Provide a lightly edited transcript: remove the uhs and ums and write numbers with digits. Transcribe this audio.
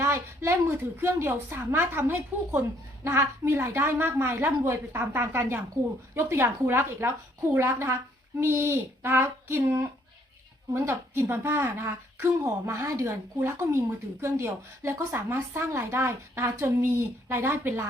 ได้ และมือถือเครื่องเดียวสามารถทำให้ผู้คนนะคะมีรายได้มากมายร่ำรวยไปตามๆกันอย่างครูยกตัวอย่างครูรักอีกแล้วครูรักนะคะ มีนะคะกิน เหมือนกับกินมาม่านะคะครึ่งห่อมา 5 เดือนครูรักก็มีมือถือเครื่องเดียว แล้วก็สามารถสร้างรายได้นะคะจนมีรายได้เป็นล้าน